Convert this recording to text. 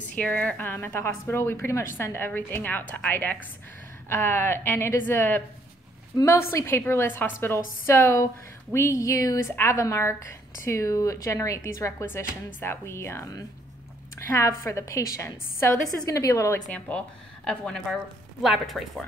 Here at the hospital, we pretty much send everything out to IDEXX, and it is a mostly paperless hospital, so we use AVImark to generate these requisitions that we have for the patients. So this is going to be a little example of one of our laboratory forms.